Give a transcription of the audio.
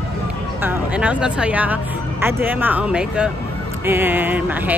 Oh, and I was gonna tell y'all, I did my own makeup and my hair.